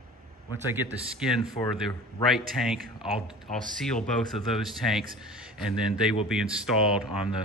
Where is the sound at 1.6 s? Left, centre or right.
Centre.